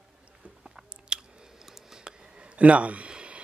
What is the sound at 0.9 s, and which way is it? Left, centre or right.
Chewing, right.